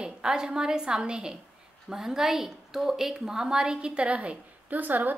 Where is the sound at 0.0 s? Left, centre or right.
Centre.